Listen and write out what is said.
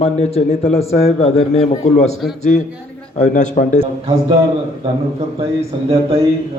मान्य चेन्नीथला साहेब, आदरणीय मुकुल वासनिकजी, अविनाश पांडे, खासदार धानोरकरताई, संध्याताई.